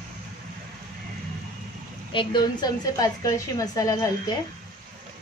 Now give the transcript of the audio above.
1-2 चमचे पाचकळशी मसाला घालते.